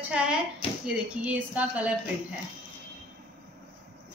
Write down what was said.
अच्छा है। ये देखिए, ये इसका कलर प्रिंट है।